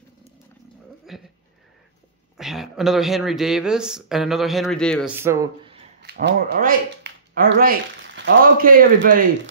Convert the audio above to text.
Another Henry Davis and another Henry Davis. So, all right. All right. Okay, everybody.